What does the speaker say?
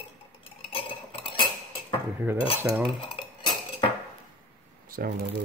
You hear that sound? Sound a little.